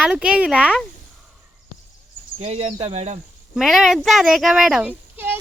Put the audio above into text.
4 కేజీలా? KG ఎంత madam? Madam ఎంత రేఖ madam?